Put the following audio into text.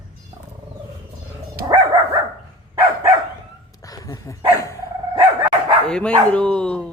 ఏమైంది రో?